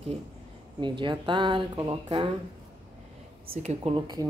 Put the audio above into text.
Aqui, medir a tara, colocar. Isso aqui eu coloquei.